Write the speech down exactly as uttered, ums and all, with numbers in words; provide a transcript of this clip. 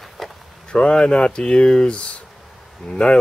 Try not to use nylon.